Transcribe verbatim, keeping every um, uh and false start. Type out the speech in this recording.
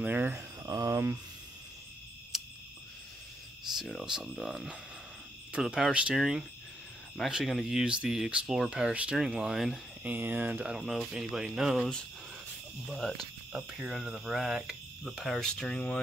There. Um, let's see what else I've done. For the power steering, I'm actually gonna use the Explorer power steering line, and I don't know if anybody knows, but up here under the rack, the power steering line.